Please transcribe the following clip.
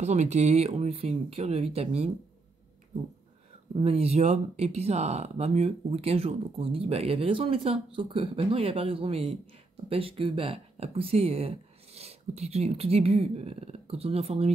Pas s'embêter, on lui fait une cure de vitamines, de magnésium, et puis ça va mieux au bout de 15 jours. Donc on se dit, bah, il avait raison le médecin, sauf que bah non, il n'a pas raison, mais n'empêche que bah, la poussée, au tout début, quand on est en forme.